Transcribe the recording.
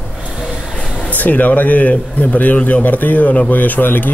Sí, la verdad que me perdí el último partido, no podía ayudar al equipo.